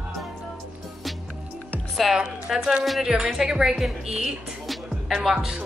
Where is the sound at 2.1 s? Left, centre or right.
Centre.